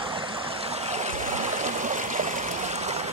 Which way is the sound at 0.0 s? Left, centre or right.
Centre.